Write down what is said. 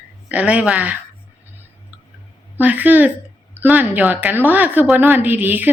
ก็เลยว่า มาคือนอนหยอกกันบ่ คือบ่นอนดีๆ คือ